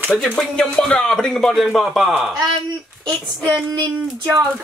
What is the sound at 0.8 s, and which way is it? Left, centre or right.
Speech, centre.